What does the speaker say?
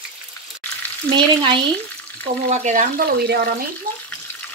Miren ahí cómo va quedando, lo viré ahora mismo.